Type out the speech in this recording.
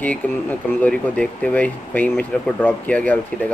की कमज़ोरी को देखते हुए फ़हीम अशरफ को ड्रॉप किया गया और उसकी जगह।